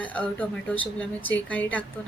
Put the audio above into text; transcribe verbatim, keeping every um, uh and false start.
Tomato, Shimla मिर्च जे काही टाकतो.